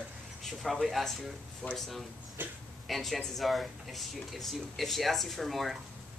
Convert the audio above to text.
She'll probably ask you for some, and chances are, if she asks you for more,